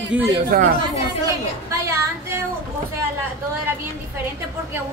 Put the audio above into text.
Aquí, o sea. Vaya, antes, o sea, todo era bien diferente porque